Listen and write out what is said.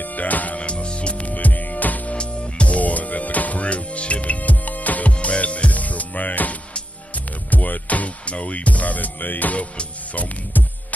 Down in the Super League. Them boys at the crib chilling. Lil Matt and Tremaine. That boy Duke, no, he probably laid up in something.